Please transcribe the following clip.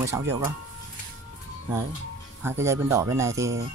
16 triệu cơ. Đấy, hai cái dây bên đỏ bên này thì.